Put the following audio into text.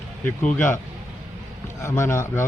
ఎక్కువగా మన.